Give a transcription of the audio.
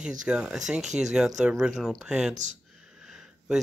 I think he's got the original pants, but he's